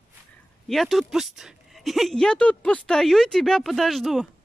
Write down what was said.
Я тут постою и тебя подожду.